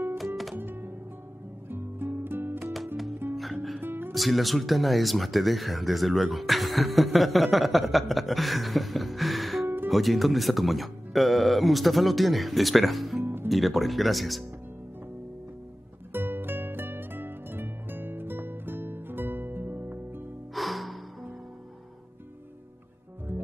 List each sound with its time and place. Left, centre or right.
0.6 s music: right
4.1 s speech: centre
13.2 s music: right
13.5 s speech: centre
16.1 s music: right
20.5 s music: centre
23.3 s music: right